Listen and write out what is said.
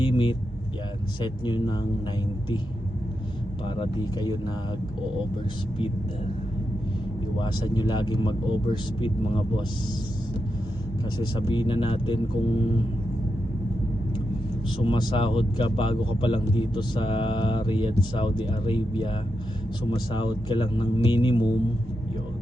Limit, yan, set nyo ng 90 para di kayo nag-overspeed. Iwasan nyo laging mag-overspeed, mga boss. Kasi sabihin na natin kung sumasahod ka bago ka pa lang dito sa Riyadh, Saudi Arabia, sumasahod ka lang ng minimum, yun.